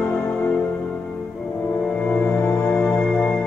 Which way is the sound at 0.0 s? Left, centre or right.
Centre.